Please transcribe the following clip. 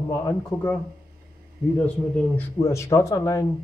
Mal angucke, wie das mit den US-Staatsanleihen